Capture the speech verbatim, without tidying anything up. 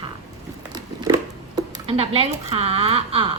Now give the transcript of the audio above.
อันดับแรกลูกค้าอ่า